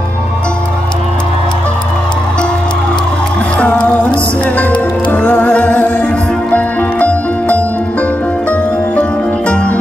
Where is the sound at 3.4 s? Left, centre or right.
Left.